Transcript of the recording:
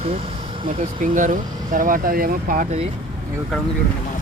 మొత్తం స్ప్రింగరు. తర్వాత ఏమో పాతది ఇక్కడ ఉంది చూడండి మన.